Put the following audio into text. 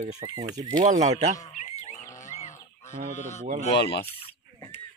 সক্ষম হয়েছি। বোয়াল না ওটা, সম্ভবত বোয়াল মাছ।